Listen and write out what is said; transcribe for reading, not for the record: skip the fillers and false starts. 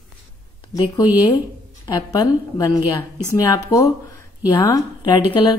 देखो ये एप्पल बन गया। इसमें आपको यहाँ रेड कलर।